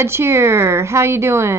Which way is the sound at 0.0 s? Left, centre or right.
Right.